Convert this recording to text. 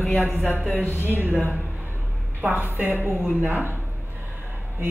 Réalisateur Gilles Parfait Owona.